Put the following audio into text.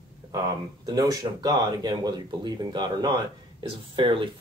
The notion of God, again, whether you believe in God or not, is a fairly